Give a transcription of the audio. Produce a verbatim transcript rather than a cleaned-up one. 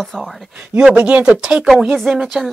Authority. You'll begin to take on his image and